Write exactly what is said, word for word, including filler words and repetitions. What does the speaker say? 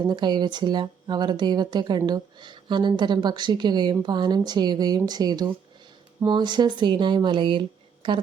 കൈവച്ചില്ല. അവർ ദൈവത്തെ കണ്ടു. അനന്തരം ഭക്ഷിക്കുകയും പാനം ചെയ്യുകയും ചെയ്തു. മോശ സീനായ് മലയിൽ.